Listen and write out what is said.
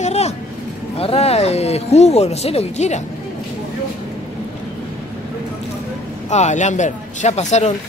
Agarrá. Agarrá jugo, no sé lo que quiera. Ah, Lambert, ya pasaron.